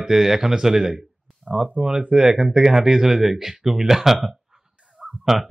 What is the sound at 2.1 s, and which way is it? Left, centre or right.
Speech, centre.